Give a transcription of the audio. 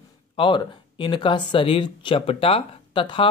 और इनका शरीर चपटा तथा